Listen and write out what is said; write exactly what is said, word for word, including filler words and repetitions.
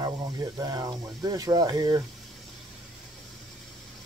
Now we're gonna get down with this right here.